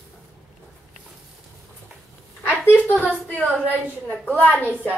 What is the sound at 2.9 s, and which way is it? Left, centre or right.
Speech, left.